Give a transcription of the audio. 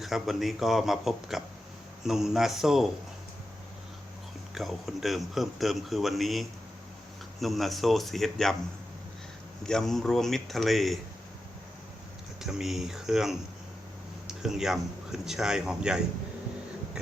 ครับวันนี้ก็มาพบกับ หนุ่มนาโซ่ คนเก่าคนเดิมเพิ่มเติมคือวันนี้ หนุ่มนาโซ่สีเฮ็ดยำ ยำรวมมิตรทะเล ก็จะมีเครื่องยำขึ้นช่ายหอมใหญ่